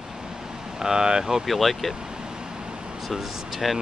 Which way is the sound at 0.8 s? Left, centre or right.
Centre.